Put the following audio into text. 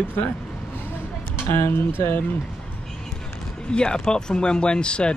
There. And yeah, apart from when Wen said